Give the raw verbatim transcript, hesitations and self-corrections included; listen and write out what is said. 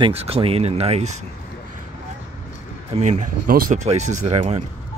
Things clean and nice. I mean, most of the places that I went.